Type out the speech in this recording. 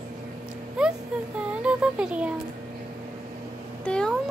This is the end of the video. The only